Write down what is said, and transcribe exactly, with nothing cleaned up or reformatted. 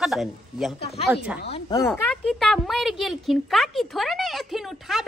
यहाँ। अच्छा। हाँ। काकी ता मर गेलखिन, काकी थोड़े ने एथिन उठा।